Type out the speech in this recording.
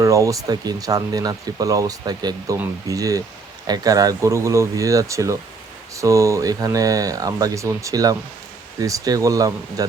অবস্থা কি, চান্দিনা ত্রিপালের অবস্থা কি, একদম ভিজে একার, আর গরুগুলো ভিজে যাচ্ছিল। সো এখানে আমরা কিছুক্ষণ ছিলাম, স্টে করলাম।